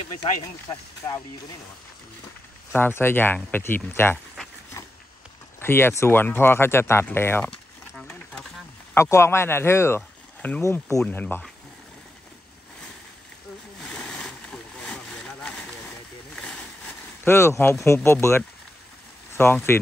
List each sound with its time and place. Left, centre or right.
0.2 s speech: centre
2.7 s speech: centre
13.9 s a sound: centre
19.3 s speech: centre